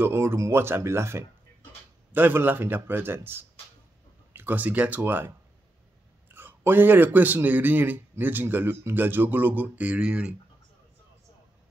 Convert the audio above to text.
Your own room, watch and be laughing. Don't even laugh in their presence. Because you get why. Onye nyere ekwensu na-eri nri na-eji ngaji ogologo eri nri.